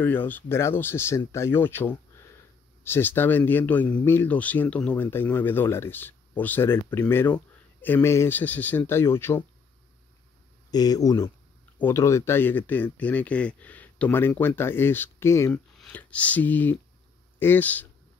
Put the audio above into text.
Grado 68 se está vendiendo en $1,299 por ser el primero MS68 1. Otro detalle que tiene que tomar en cuenta es que si es